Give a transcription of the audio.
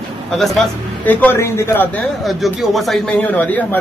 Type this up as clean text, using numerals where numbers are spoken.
अगर पास एक और रेंज लेकर आते हैं जो कि ओवर साइज में ही होने वाली है। हमारे।